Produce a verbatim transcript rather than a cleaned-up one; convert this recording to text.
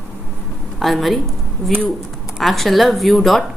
அது மாதிரி வியூ ஆக்ஷனில் வியூ டாட்.